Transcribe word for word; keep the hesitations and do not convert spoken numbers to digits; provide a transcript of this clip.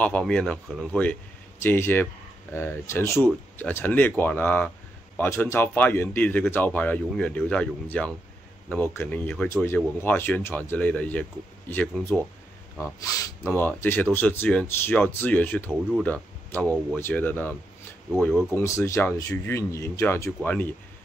方面呢，可能会建一些呃陈述呃陈列馆啊，把村超发源地的这个招牌啊永远留在榕江。那么肯定也会做一些文化宣传之类的一些工一些工作啊。那么这些都是资源需要资源去投入的。那么我觉得呢，如果有个公司这样去运营，这样去管理。